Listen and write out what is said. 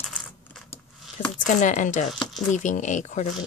because it's going to end up leaving a 1/4 of an